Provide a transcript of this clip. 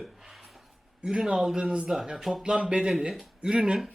Ürün aldığınızda yani toplam bedeli ürünün.